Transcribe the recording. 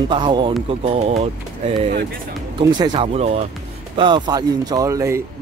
北口岸嗰個公車站嗰度啊，不過發現咗你。